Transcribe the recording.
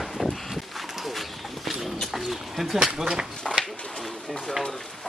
Пенсия.